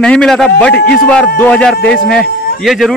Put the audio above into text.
नहीं मिला था, बट इस बार 2023 में ये जरूर।